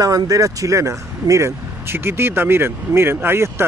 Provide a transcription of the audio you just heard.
La bandera chilena, miren, chiquitita, miren, miren, ahí está.